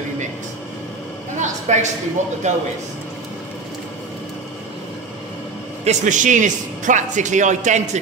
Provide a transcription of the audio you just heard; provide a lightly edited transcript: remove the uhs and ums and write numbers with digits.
Mix. And that's basically what the dough is. This machine is practically identical.